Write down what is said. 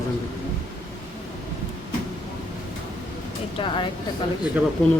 এটা আরেকটা কালেকশন। এটা আবার 15।